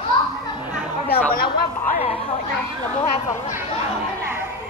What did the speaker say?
Order mà lâu quá bỏ là thôi, là mua hai phần đó.